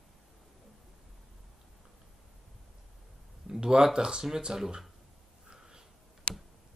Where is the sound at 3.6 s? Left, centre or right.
Right.